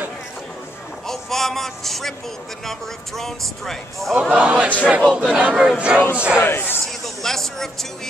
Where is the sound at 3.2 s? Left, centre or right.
Centre.